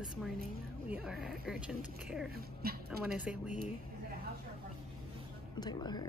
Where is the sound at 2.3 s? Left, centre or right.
Right.